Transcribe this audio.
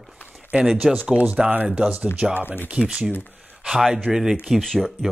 And it just goes down and does the job, and it keeps you hydrated. It keeps your